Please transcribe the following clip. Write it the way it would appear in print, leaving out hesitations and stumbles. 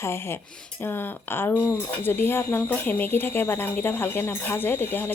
খাইহে। আৰু যদিহে আপোনালোকৰ সেমেকি থাকে, বাদামকেইটা ভালকৈ নাভাজে, তেতিয়াহ'লে।